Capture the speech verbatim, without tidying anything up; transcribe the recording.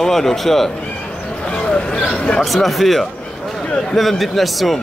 والو شاف راك تسمع فيا؟ لا ما مديتناش السوم.